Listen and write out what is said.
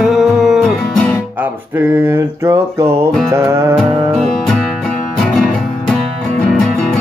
I was staying drunk all the time.